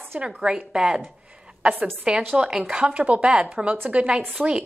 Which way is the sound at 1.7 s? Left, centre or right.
Right.